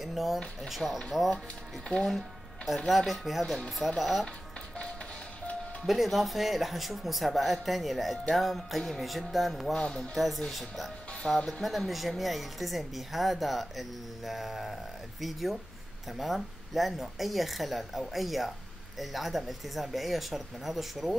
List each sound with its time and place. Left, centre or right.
0.0 s a sound: centre
0.6 s speech: centre
2.0 s music: centre
2.9 s speech: centre
5.9 s speech: centre
9.8 s speech: centre
10.1 s speech: centre